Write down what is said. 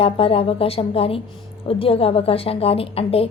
వ్యాపార అవకాశం కానీ, ఉద్యోగ అవకాశం కానీ అంటే.